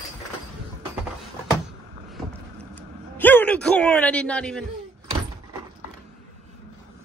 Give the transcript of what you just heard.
Unicorn! I did not even...